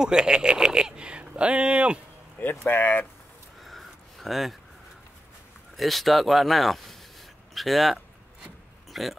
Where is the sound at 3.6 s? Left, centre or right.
Centre.